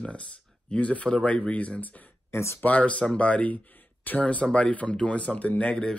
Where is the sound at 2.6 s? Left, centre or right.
Left.